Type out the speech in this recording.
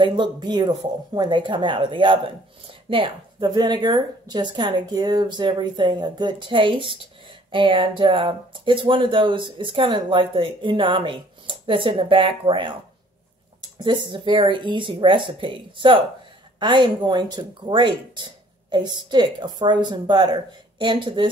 They look beautiful when they come out of the oven. Now, the vinegar just kind of gives everything a good taste. And it's one of those, it's kind of like the unami that's in the background. This is a very easy recipe. So I am going to grate a stick of frozen butter into this.